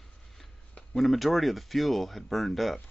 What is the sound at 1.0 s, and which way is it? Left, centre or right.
Speech, centre.